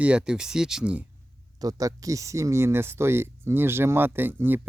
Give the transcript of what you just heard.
Сіяти в січні, то такі сім'ї не стоїть ні зжимати, ні.